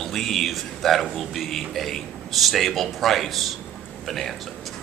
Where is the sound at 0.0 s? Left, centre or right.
Centre.